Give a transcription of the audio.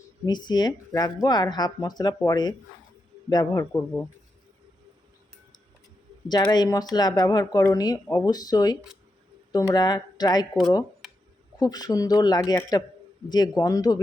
মিশিয়ে রাখবো আর হাফ মশলা পরে ব্যবহার করব। যারা এই মশলা ব্যবহার করনি অবশ্যই তোমরা ট্রাই করো, খুব সুন্দর লাগে, একটা যে গন্ধ।